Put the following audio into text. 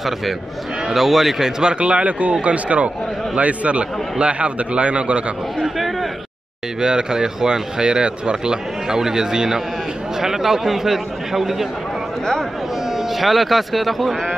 خرفين. هذا هو اللي كاين. تبارك الله عليك وكنشكروك، الله يسر لك، الله يحفظك، الله ينورك أخويا. يبارك الاخوان، خيرات تبارك الله، حوليه زينة. شحال عطاوكم في هذه الحوليه؟ شحال الكاسكيط أخويا؟